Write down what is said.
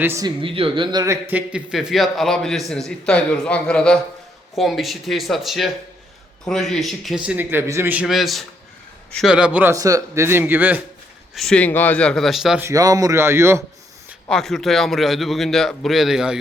Resim, video göndererek teklif ve fiyat alabilirsiniz. İddia ediyoruz, Ankara'da kombi işi, tesisat işi, proje işi kesinlikle bizim işimiz. Şöyle burası dediğim gibi Hüseyin Gazi arkadaşlar. Yağmur yağıyor. Akyurt'a yağmur yağıyordu. Bugün de buraya da yağıyor.